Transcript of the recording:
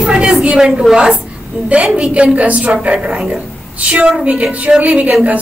If it is given to us, then we can construct a triangle. Surely we can.